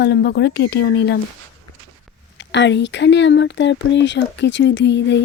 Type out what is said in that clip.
লম্বা করে কেটেও নিলাম। আর এইখানে আমার তারপরে সব কিছুই ধুয়ে ধাইয়ে।